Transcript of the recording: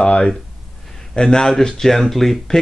And now just gently pick